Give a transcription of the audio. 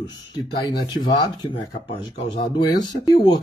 que está inativado, que não é capaz de causar a doença, e o